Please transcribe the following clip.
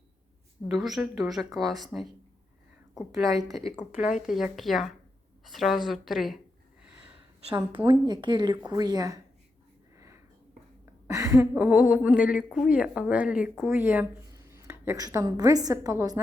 Дуже-дуже класний. Купляйте і купляйте, як я. Сразу три. Шампунь, який лікує. Голову не лікує, але лікує, якщо там висипало, знаєте.